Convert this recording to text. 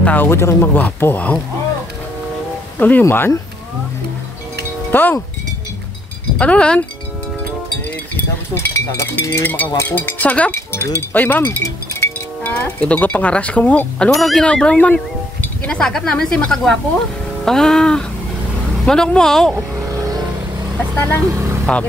Tawo dya kay Makagwapo, aw. Ano yun man? Tong! Ano ran? Ay, bisita, boss, oh. Sagap si Makagwapo. Sagap? Good. Ay, ma'am. Ha? Ito ko pangharas kamo. Ano ra ginaobra mo man? Ginasagap namun si Makagwapo. Ah, manok mo, aw. Basta lang.